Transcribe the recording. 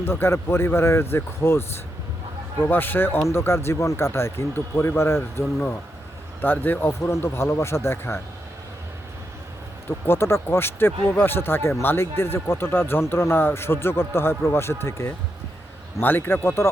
অন্ধকার পরিবারের যে খোঁজ, প্রবাসে অন্ধকার জীবন কাটায়, কিন্তু পরিবারের জন্য তার যে অফুরন্ত ভালোবাসা দেখায়, তো কতটা কষ্টে প্রবাসে থাকে, মালিকদের যে কতটা যন্ত্রণা সহ্য করতে হয় প্রবাসে থেকে, মালিকরা কতটা।